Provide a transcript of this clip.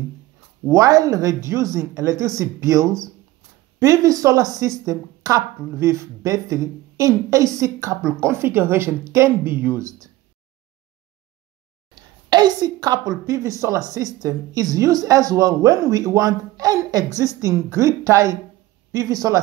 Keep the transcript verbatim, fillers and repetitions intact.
While reducing electricity bills, P V solar system coupled with battery in A C coupled configuration can be used. A C coupled P V solar system is used as well when we want an existing grid tie P V solar